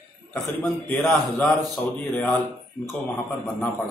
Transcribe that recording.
तकरीबन 13,000 Saudi riyal इनको वहाँ पर भरना पड़ा।